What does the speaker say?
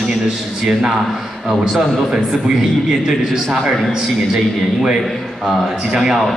年的时间，那我知道很多粉丝不愿意面对的就是他2017年这一年，因为即将要。